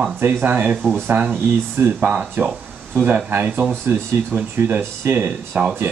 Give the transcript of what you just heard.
J3F31489，住在台中市西屯区的谢小姐。